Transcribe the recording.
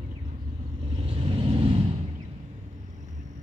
(no speech)